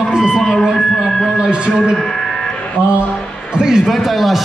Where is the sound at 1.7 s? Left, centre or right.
Right.